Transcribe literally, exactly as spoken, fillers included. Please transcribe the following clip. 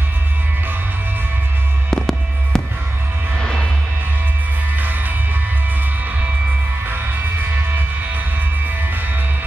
(no speech)